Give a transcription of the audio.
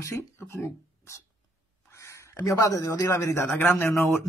Così. E mio padre, devo dire la verità, da grande